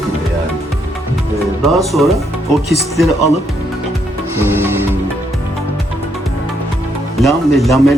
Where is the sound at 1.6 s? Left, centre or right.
Centre.